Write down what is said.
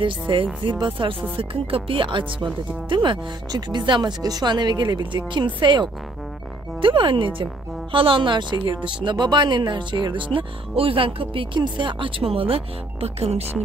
Gelirse, zil basarsa sakın kapıyı açma dedik, değil mi? Çünkü bizden başka şu an eve gelebilecek kimse yok. Değil mi anneciğim? Halanlar şehir dışında, babaannenler şehir dışında. O yüzden kapıyı kimseye açmamalı. Bakalım şimdi.